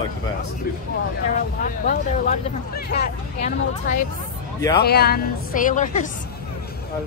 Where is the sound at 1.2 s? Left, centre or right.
Left.